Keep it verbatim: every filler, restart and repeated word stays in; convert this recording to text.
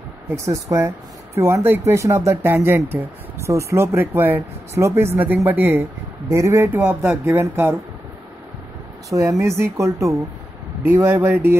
X square. If you want the equation of the tangent, so slope required. Slope is nothing but a derivative of the given curve. So m is equal to dy by dx.